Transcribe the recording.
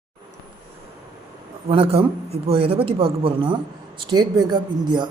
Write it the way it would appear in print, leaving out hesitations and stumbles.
வணக்கம். இப்போ எதை பற்றி பார்க்க போகிறோன்னா, state bank of India.